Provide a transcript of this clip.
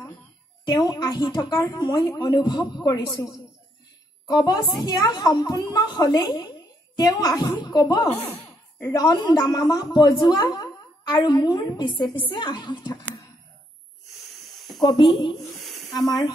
তেওঁ আহি থকাৰ মই অনুভৱ কৰিছোঁ। কৱচ হিয়া সম্পূৰ্ণ হলেই তেওঁ আহি ক'ব, ৰণ দামামা বজোৱা আৰু মোৰ পিছে পিছে আহি থাকা। কবি আমাৰ।